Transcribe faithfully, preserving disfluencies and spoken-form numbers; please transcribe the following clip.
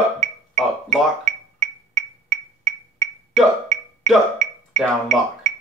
Up, up, lock. Duck, duck, down, lock.